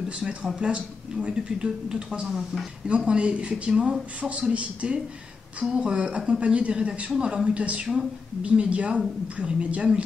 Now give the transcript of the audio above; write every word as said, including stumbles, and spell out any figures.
De se mettre en place ouais, depuis deux trois ans maintenant. Et donc on est effectivement fort sollicité pour euh, accompagner des rédactions dans leur mutation bimédia ou, ou plurimédia,